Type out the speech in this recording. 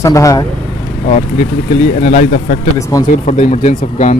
रहा है और critically analyse the factor responsible for the emergence of.